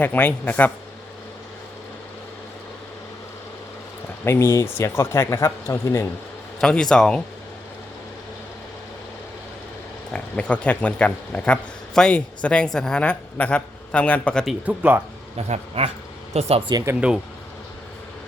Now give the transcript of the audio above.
กไหมนะครับ ไม่มีเสียงคอกแคกนะครับ ช่องที่ 1 ช่องที่ 2ไม่คอกแคกเหมือนกันนะครับ ไฟแสดงสถานะนะครับทำงานปกติทุกหลอดนะครับอ่ะทดสอบเสียงกันดู